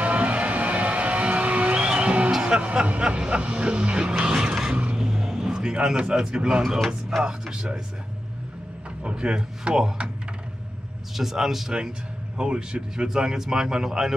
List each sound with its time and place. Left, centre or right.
0.0 s music: right
4.1 s music: centre
4.9 s vehicle: centre
7.2 s speech: right
9.0 s speech: right
11.1 s speech: centre
12.4 s speech: right